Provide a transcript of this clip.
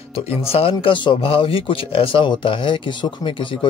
तो इंसान का स्वभाव ही कुछ ऐसा होता है कि सुख में किसी को।